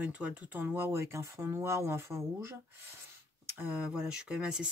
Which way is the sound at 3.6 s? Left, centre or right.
Centre.